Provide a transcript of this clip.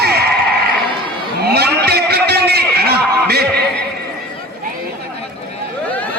మంటెక్కుతుంది. అన్నా, బే.